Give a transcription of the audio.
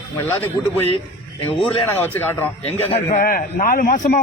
உங்க எல்லாத்தையும் கூட்டு போய் எங்க ஊர்லயே நாங்க வச்சு காட்டுறோம். எங்க இப்ப 4 மாசமா.